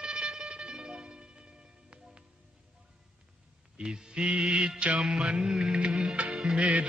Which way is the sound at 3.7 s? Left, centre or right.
Centre.